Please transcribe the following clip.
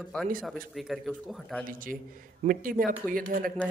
पानी से आप स्प्रे करके उसको हटा दीजिए। मिट्टी में आपको ये ध्यान रखना है।